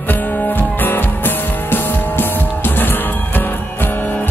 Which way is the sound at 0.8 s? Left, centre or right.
Left.